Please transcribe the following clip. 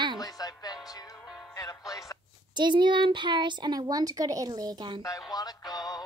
Place I've been to and a place Disneyland Paris, and I want to go to Italy again. I wanna go.